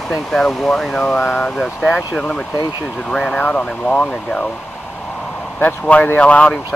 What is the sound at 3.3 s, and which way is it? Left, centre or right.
Speech, centre.